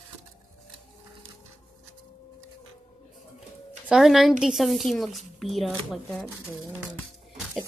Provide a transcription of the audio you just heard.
Sorry, 9017 looks beat up like that. But it